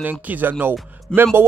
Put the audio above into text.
Dem kids ya now. Memba